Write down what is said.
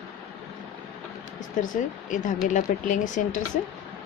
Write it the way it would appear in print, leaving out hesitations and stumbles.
इस तरह से ये धागे लपेट लेंगे सेंटर से।